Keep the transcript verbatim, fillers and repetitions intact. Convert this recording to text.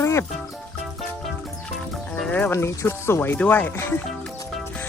รีบ เออ วันนี้ชุดสวยด้วย